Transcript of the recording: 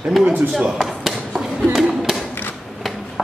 They're moving too slow.